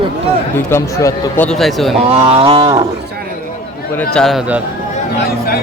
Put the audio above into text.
2 কম 74। কত চাইছে উনি? উপরে 4000।